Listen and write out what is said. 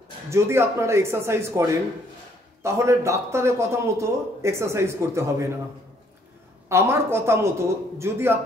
যদি আপনারা এক্সারসাইজ করেন তাহলে ডাক্তারের কথা মতো এক্সারসাইজ করতে হবে না। আমার কথা মতো যদি।